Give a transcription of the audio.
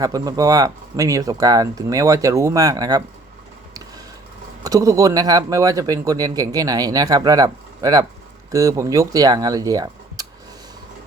เพื่อนๆเพราะว่าไม่มีประสบการณ์ถึงแม้ว่าจะรู้มากนะครับ ทุกๆคนนะครับ ไม่ว่าจะเป็นคนเรียนเก่งแค่ไหนนะครับ ระดับคือผมยกตัวอย่างอะไรเดียว